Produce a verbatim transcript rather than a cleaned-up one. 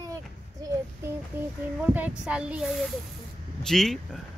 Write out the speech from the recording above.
तीन तीन तीन वोल्ट का एक सेल लिया, ये देखिए। जी।